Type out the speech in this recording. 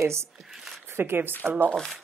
forgives a lot of